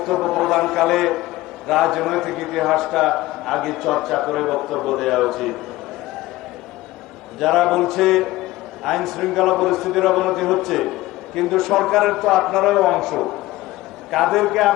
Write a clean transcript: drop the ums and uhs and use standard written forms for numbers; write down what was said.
বক্তব্য প্রদানকালে রাজনৈতিক ইতিহাসটা আগে চর্চা করে বক্তব্য দেওয়া উচিত। যারা বলছে আইন শৃঙ্খলা পরিস্থিতির অবনতি হচ্ছে, কিন্তু সরকারের তো আপনারাও অংশ, কাদেরকে?